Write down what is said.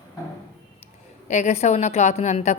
Extra ఉన్న క్లాత్ని అంతా.